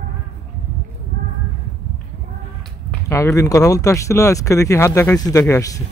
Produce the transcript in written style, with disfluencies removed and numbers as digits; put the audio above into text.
আগের দিন কথা বলতে আসছিল, আজকে দেখি হাত দেখাইছি দেখে আসছে।